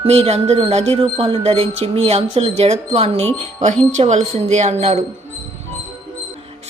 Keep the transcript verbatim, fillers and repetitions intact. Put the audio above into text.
మీరందరూ నది రూపాలను ధరించి మీ అంశాల జడత్వాన్ని వహించవలసిందే అన్నారు.